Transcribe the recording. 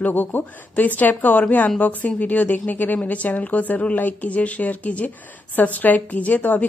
लोगों को। तो इस टाइप का और भी अनबॉक्सिंग वीडियो देखने के लिए मेरे चैनल को जरूर लाइक कीजिए, शेयर कीजिए, सब्सक्राइब कीजिए। तो अभी।